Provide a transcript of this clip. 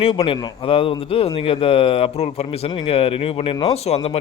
Renew பண்ணிடணும். அதாவது வந்துட்டு நீங்கள் இந்த அப்ரூவல் பர்மிஷனை நீங்கள் ரினியூ பண்ணிடணும். ஸோ அந்த மாதிரி.